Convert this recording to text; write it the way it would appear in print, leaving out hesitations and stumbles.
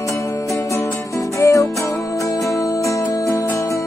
Eu